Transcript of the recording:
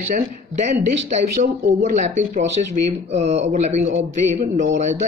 Then this types of overlapping process wave, overlapping of wave known as the